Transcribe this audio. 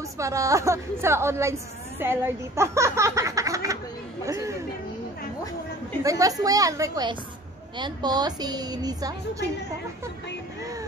Para sa online seller dito. Request mo yan, request. Ayan po, si Lisa Chinta.